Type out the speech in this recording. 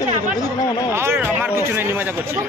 আর আমার কিছু নেই, মজা করছি।